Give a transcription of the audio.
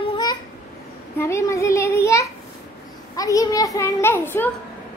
है, यहाँ भी मजे ले रही है। और ये मेरा फ्रेंड है हिशु।